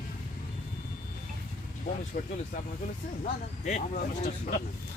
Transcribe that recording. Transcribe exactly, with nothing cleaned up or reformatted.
Bomb squad চলে এসছে, আপনারা চলে এসেছেন? না না, আমরা।